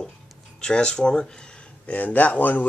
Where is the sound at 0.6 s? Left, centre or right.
Centre.